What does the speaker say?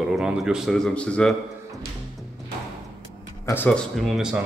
Oranı da göstərəcəm sizə. Əsas ümumi.